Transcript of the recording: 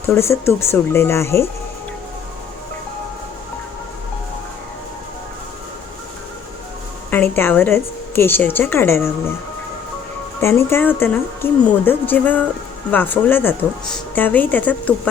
थोडंसं तूप सोडलेलं आहे आणि त्यावरच केशरच्या काड्या लावल्या. त्याने काय होतं ना की मोदक जेव्हा वाफवला जातो त्यावेळी त्याचा तुपा.